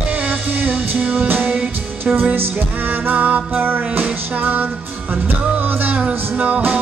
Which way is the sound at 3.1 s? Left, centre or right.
Right.